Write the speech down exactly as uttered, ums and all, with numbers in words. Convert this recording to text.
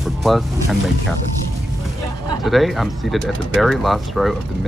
Plus, and main cabin. Today, I'm seated at the very last row of the